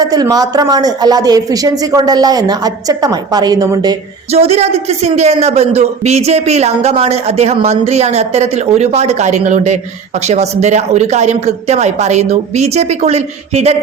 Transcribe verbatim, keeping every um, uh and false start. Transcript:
മാത്രമാണ്, അല്ലാതെ എഫിഷ്യൻസി കൊണ്ടല്ല എന്ന് അച്ചട്ടമായി പറയുന്നുമുണ്ട്. ജ്യോതിരാദിത്യ സിന്ധ്യ എന്ന ബന്ധു ബി ജെ പിയിൽ അംഗമാണ്, അദ്ദേഹം മന്ത്രിയാണ്, അത്തരത്തിൽ ഒരുപാട് കാര്യങ്ങളുണ്ട്. പക്ഷെ വസുന്ധര ഒരു കാര്യം കൃത്യമായി പറയുന്നു, ബി ജെ പിക്കുള്ളിൽ ഹിഡൻ.